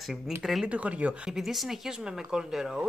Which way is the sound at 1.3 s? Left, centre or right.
Centre.